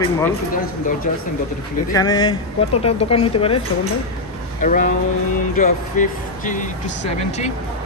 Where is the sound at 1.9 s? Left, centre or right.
Centre.